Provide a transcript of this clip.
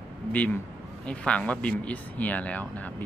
BIM ให้ฟังว่า BIM is here แล้วนะครับ